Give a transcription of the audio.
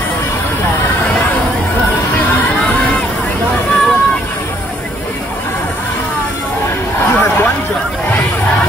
You have one job.